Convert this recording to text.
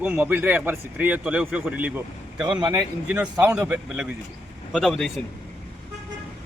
মোবিলরে একবার চিত্রিয়ে তলে উপরে করে লিব, তখন মানে ইঞ্জিনের সাউন্ড বেলেগ হয়ে যাব। কথা বুঝাইছেন?